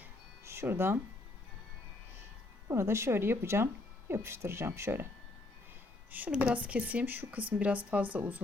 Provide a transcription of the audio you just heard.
Şuradan bunu da şöyle yapacağım. Yapıştıracağım şöyle. Şunu biraz keseyim. Şu kısmı biraz fazla uzun.